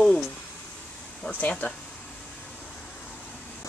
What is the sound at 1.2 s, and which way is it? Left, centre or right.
Speech, left.